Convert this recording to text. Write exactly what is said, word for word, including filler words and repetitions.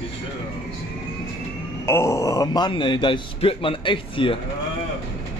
Sieht schön aus. Oh Mann, ey, da spürt man echt hier. Ja.